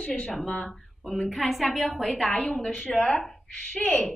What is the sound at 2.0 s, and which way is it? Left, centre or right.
A woman's voice, centre.